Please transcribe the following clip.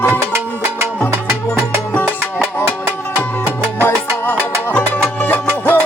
বন্ধু আমার জীবন তোমায় ছাড়া কেমন।